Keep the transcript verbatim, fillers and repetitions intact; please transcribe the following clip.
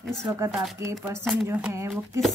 इस वक्त आपके पर्सन जो हैं वो किस।